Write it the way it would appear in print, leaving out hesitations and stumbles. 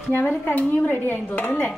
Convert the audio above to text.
ഞവര കഞ്ഞിയും റെഡിയായി തോന്നുന്നു അല്ലേ?